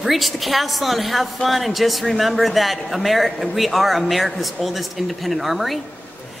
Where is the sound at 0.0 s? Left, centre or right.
Centre.